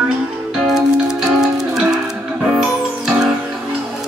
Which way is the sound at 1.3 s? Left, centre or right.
Centre.